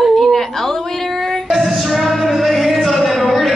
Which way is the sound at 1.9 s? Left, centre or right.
Centre.